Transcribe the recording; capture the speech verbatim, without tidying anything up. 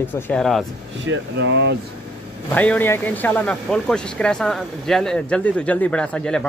लिखो शहराज। शहराज। भाई होनी है कि इंशाल्लाह मैं फुल कोशिश करासा जल, जल्दी तो जल्दी बनासा जले।